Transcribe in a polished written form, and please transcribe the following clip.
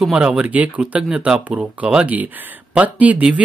ಕುಮಾರ್ ಅವರಿಗೆ ಕೃತಜ್ಞತಾಪೂರ್ವಕವಾಗಿ ಪತ್ನಿ ದಿವ್ಯ.